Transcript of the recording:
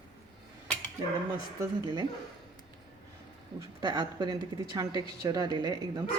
एकदम मस्त झालेलं आहे. बघू शकता आतपर्यंत किती छान टेक्स्चर आलेलं आहे एकदम.